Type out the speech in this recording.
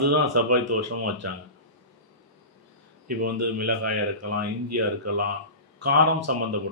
அதுதான் செவ்வாய் தோஷமும் வச்சாங்க. இப்போ வந்து மிளகாயாக இருக்கலாம், இஞ்சியாக இருக்கலாம், காரம் சம்மந்தப்பட்ட.